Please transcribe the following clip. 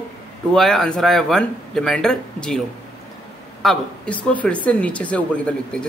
2 आया, आंसर आया 1, रिमाइंडर 0। अब इसको फिर से नीचे से ऊपर की तरफ लिखते हैं।